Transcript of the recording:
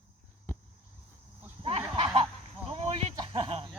너무 올렸잖아.